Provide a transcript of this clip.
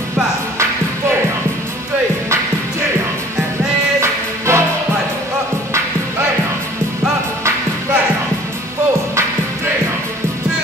5, 4, 3, 2, and last one. Up, up, up, 5, 4, 3, 2.